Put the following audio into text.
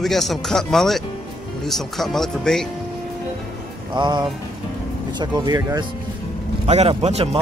We got some cut mullet. We need some cut mullet for bait. Let me check over here, guys. I got a bunch of mullet.